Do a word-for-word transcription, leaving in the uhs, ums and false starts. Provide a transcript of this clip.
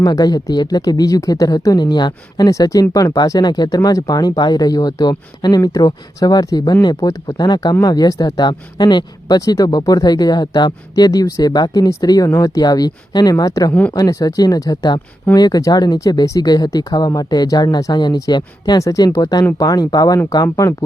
ગઈ હતી, એટલે કે બીજું ખેતર હતું ને ત્યાં. અને સચિન પણ પાસેના ખેતરમાં જ પાણી પાઈ રહ્યો હતો. અને મિત્રો, સવારથી બંને પોતપોતાના કામમાં વ્યસ્ત હતા અને પછી તો બપોર થઈ ગયા હતા. તે દિવસે બાકીની સ્ત્રીઓ નહોતી આવી અને માત્ર હું અને સચિન જ હતા. હું એક ઝાડ નીચે બેસી ગઈ હતી ખાવા માટે, ઝાડના છાયા નીચે. ત્યાં સચિન પોતાનું પાણી પાવાનું કામ પણ.